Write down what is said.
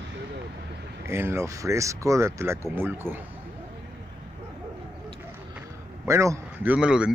En lo fresco de Atlacomulco. Bueno, Dios me los bendiga.